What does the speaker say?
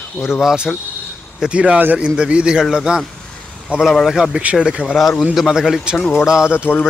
ஒரு வாசல். யதிராஜர் இந்த வீதிகளில் தான் அவ்வளவு அழகாக பிக்ஷை எடுக்க வரார். உந்து மதகளிச்சன் ஓடாத தோல்வழி.